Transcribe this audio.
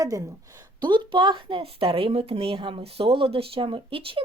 Тут пахне старими книгами, солодощами і чим.